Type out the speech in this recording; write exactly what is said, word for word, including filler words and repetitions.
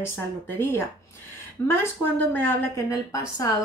esa lotería. Más cuando me habla que en el pasado